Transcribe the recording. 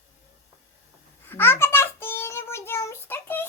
Arkadaşlar, yeni videomuzda.